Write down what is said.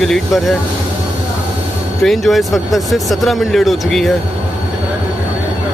Lead पर है। Train जो है इस वक्त तक सिर्फ 17 मिनट लेट हो चुकी है।